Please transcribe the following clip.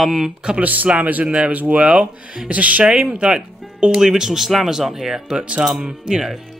Couple of Slammers in there as well. It's a shame that all the original Slammers aren't here, but you know.